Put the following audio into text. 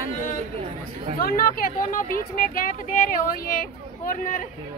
दोनों के दोनों बीच में गैप दे रहे हो ये कॉर्नर।